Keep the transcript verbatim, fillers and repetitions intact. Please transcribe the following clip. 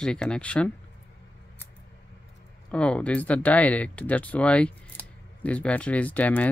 Connection. Oh, this is the direct, that's why this battery is damaged.